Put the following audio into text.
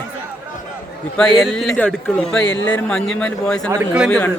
ഇപ്പൊ എല്ലാരും മഞ്ഞുമ്മൽ ബോയ്സ് എന്ന മൂവി.